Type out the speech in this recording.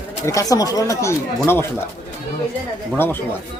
এটা কাঁচা মশলা নাকি বোনা মশলা? বোনা মশলা।